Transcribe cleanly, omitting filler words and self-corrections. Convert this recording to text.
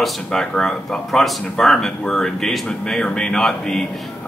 Protestant background, Protestant environment where engagement may or may not be